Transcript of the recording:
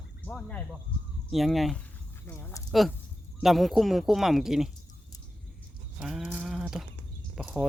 บ่ใหญ่บ่ ยังไง เออ ดำคุ้มๆ คุ้มๆ มาเมื่อกี้นี่ ปลาโต ปลาคอ